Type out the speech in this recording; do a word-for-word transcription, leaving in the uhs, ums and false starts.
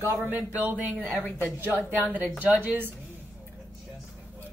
Government building and every the ju- down to the judges.